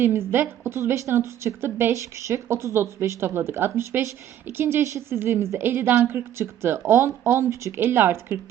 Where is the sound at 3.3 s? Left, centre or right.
Right.